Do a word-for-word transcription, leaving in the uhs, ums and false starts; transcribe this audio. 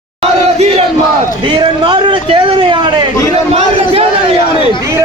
ധീരന്മാർ, ധീരന്മാരുടെ ചേതനയാണ്, ധീരന്മാരുടെ ചേതനയാണ്. ധീര.